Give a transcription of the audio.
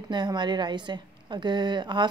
इतने हमारे राइस हैं। अगर हाफ।